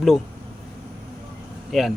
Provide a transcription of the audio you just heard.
Blue. Ayan.